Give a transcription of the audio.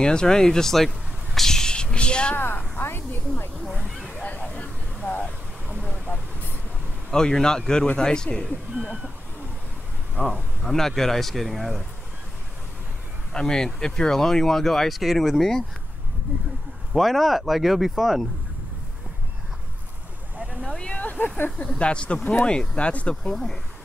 Is, right? You just like. Yeah, I didn't like quarantine. But I'm really bad. Oh, you're not good with ice skating? No. Oh, I'm not good ice skating either. I mean, if you're alone, you want to go ice skating with me? Why not? Like, it'll be fun. I don't know you. That's the point. That's the point.